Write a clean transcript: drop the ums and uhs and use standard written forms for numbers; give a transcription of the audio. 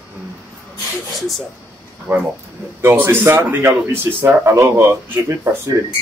C'est ça. Vraiment. Donc c'est ça, ndenge alobi, c'est ça. Alors je vais passer.